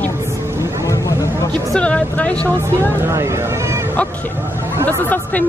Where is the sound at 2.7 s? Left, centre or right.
Right.